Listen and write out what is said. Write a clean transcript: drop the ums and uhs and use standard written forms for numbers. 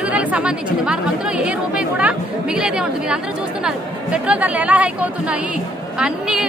పెరుగుదలకు సంబంధించింది. మన అందులో ఏ రూపాయి కూడా మిగిలేదే ఉంటుంది. మీరు అందరూ చూస్తున్నారు పెట్రోల్ ధరలు ఎలా హైక్ అవుతున్నాయి, అన్ని.